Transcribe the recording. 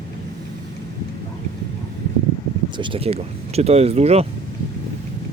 Coś takiego. Czy to jest dużo?